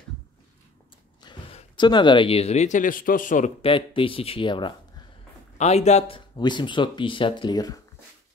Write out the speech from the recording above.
Цена, дорогие зрители, 145 тысяч евро. Айдат 850 лир.